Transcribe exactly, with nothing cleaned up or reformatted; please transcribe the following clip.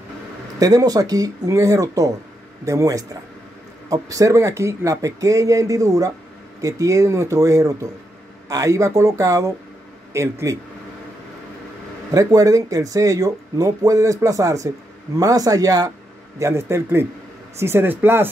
Tenemos aquí un eje rotor de muestra. Observen aquí la pequeña hendidura que tiene nuestro eje rotor. Ahí va colocado el clip. Recuerden que el sello no puede desplazarse más allá de donde esté el clip. Si se desplaza,